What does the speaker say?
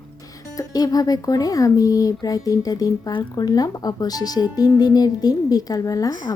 তো এভাবে করে আমি প্রায় 3টা দিন পার করলাম। অবশেষে 3 দিনের দিন বিকালবেলা।